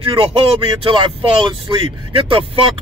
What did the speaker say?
You to hold me until I fall asleep. Get the fuck